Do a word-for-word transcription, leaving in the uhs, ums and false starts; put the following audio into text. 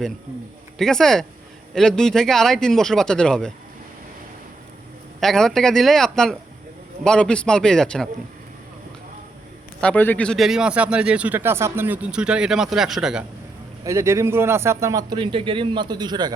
ঠিক আছে, এলে দুই থেকে আড়াই তিন বছর বাচ্চাদের হবে। এক হাজার টাকা দিলেই আপনার বারো পিস মাল পেয়ে যাচ্ছেন আপনি। তারপরে যে কিছু ডেরিম আছে আপনার, যে সুইটারটা আছে আপনার নতুন সুইটার, এটা মাত্র একশো টাকা। এই যে ডেরিমগুলো আছে আপনার মাত্র ইনটেক ডেরিম মাত্র দুশো টাকা।